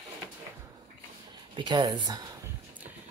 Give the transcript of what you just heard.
Because